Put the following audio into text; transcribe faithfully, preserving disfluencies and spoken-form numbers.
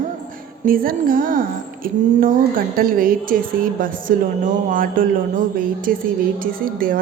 నిజంగా ఎన్నో గంటలు వెయిట్ చేసి బస్సులోనో ఆటోల్లోనో వెయిట్ చేసి వెయిట్ చేసి దేవ.